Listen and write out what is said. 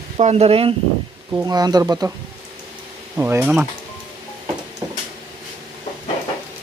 Paandarin kung aandar ba to. Oh, ayan naman.